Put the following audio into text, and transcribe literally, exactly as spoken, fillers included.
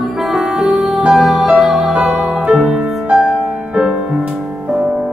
North.